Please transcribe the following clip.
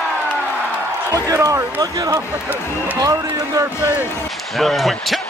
Look at Art, look at Art, already in their face. Now quick tip.